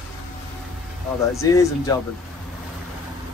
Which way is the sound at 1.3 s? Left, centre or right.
Centre.